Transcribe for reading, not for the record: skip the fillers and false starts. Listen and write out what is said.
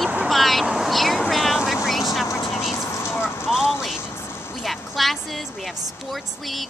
We provide year-round recreation opportunities for all ages. We have classes, we have sports leagues.